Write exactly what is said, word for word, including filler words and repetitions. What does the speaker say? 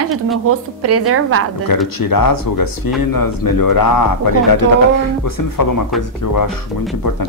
Do meu rosto preservada. Eu quero tirar as rugas finas, melhorar a O qualidade da pele. Você me falou uma coisa que eu acho muito importante.